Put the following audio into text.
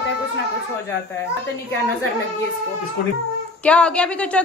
कुछ ना कुछ हो जाता है, पता नहीं क्या नजर लगी है इसको। क्या हो गया अभी तो?